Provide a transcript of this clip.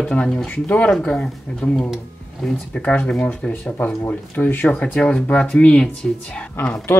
Она не очень дорого, я думаю, в принципе, каждый может ее себе позволить. Что еще хотелось бы отметить? То,